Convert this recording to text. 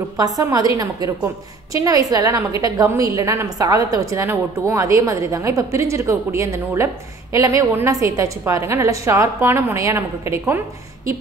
பசை மாதிரி நமக்கு இருக்கும். சின்ன வயசுலலாம் நம்மக்கிட்ட கம் இல்லைன்னா நம்ம சாதத்தை வச்சு தானே ஒட்டுவோம். அதே மாதிரி தாங்க இப்போ பிரிஞ்சிருக்கக்கூடிய அந்த நூலை எல்லாமே ஒன்றா சேர்த்தாச்சு பாருங்கள். நல்லா ஷார்ப்பான முனையாக நமக்கு கிடைக்கும்.